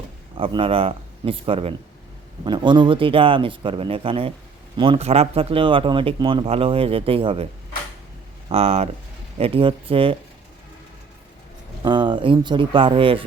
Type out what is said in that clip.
আপনারা মিস করবেন, মানে অনুভূতিটা মিস করবেন। এখানে মন খারাপ থাকলেও অটোমেটিক মন ভালো হয়ে যেতেই হবে। আর এটি হচ্ছে হিমছড়ি পার হয়ে এসে।